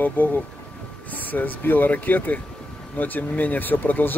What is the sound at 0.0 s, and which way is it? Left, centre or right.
Speech, left.